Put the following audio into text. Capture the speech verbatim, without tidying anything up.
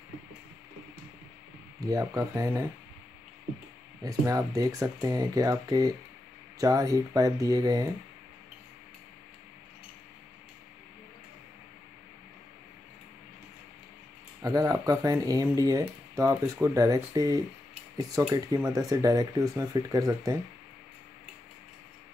ये आपका फ़ैन है। इसमें आप देख सकते हैं कि आपके चार हीट पाइप दिए गए हैं। अगर आपका fan A M D है तो आप इसको डायरेक्ट ही इस सॉकेट की मदद से डायरेक्ट ही उसमें फ़िट कर सकते हैं।